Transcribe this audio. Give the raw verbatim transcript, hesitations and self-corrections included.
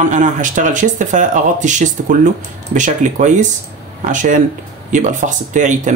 أنا هشتغل chest، فاغطي ال chest كله بشكل كويس عشان يبقى الفحص بتاعي تمام.